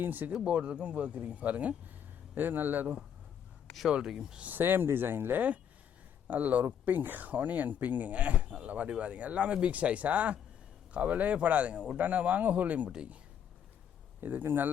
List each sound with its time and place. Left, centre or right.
0.0 s speech: right
0.4 s speech: right
2.3 s speech: right
3.8 s speech: centre
4.5 s speech: right
6.2 s speech: right; by 11.9 s centre
11.9 s speech: right
14.2 s speech: right